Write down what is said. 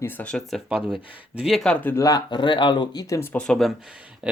Saszetce wpadły dwie karty dla Realu i tym sposobem.